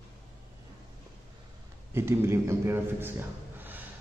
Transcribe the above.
80 milli ampere में fix किया।